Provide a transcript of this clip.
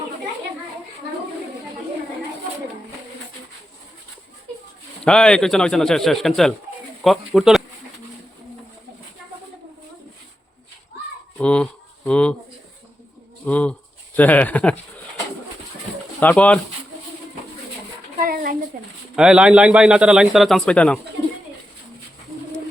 এই, কইছে না, হইছে না, শেষ, শেষ, ক্যান্সেল। উত্তর। হুম, হুম, হুম, শেষ। তারপর? এই line, line by না, তারা লাইন ছাড়া চান্স পাইতা না।